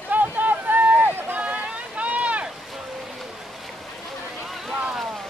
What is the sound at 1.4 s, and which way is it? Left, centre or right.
Boat, right.